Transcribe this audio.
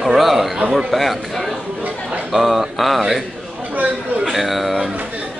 All right, and we're back. I am